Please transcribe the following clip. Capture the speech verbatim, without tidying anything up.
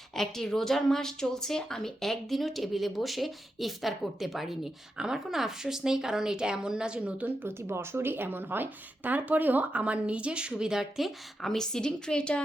একটি রোজার মাস চলছে, আমি একদিনও টেবিলে বসে ইফতার করতে পারিনি। আমার কোনো আফসোস নেই, কারণ এটা এমন না যে নতুন, প্রতি বছরই এমন হয়। তারপরেও আমার নিজের সুবিধার্থে আমি সিডিং ট্রেটা।